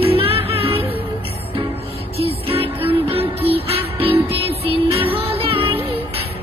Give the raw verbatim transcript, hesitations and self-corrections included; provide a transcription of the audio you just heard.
My eyes, just like a monkey, I've been dancing my whole life.